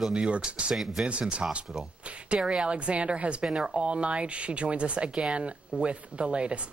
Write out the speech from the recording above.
New York's St. Vincent's Hospital. Derry Alexander has been there all night. She joins us again with the latest.